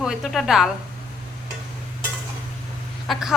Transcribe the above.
এতটা ডাল। আর।